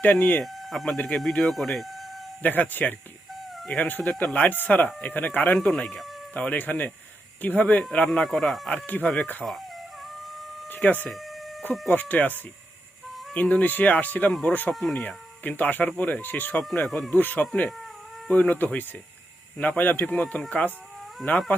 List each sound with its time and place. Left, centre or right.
0.0 s speech: left
0.4 s speech: centre
0.9 s speech: centre
2.4 s speech: left
5.6 s speech: centre
6.3 s speech: left
8.3 s speech: centre
8.7 s speech: left
9.4 s speech: centre
10.7 s speech: left
14.7 s speech: centre
14.9 s speech: left
16.7 s speech: centre
17.1 s speech: left